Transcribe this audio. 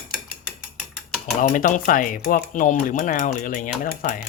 ของเราไม่ต้องใส่พวกนมหรือมะนาวหรืออะไรเงี้ยไม่ต้องใส่